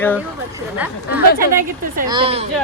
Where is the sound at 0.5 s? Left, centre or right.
Centre.